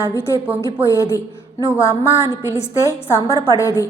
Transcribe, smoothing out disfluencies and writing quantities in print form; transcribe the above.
నవ్వితే పొంగిపోయేది. నువ్వు అమ్మా అని పిలిస్తే సంబరపడేది.